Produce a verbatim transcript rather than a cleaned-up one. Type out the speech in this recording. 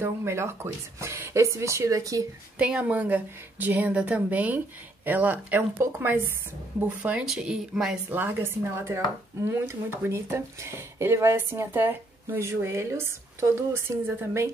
Então, melhor coisa. Esse vestido aqui tem a manga de renda também. Ela é um pouco mais bufante e mais larga assim na lateral, muito, muito bonita. Ele vai assim até nos joelhos, todo cinza também.